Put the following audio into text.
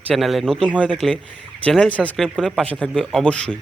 চ্যানেলে নতুন হয়ে থাকলে চ্যানেল সাবস্ক্রাইব করে পাশে থাকবে অবশ্যই।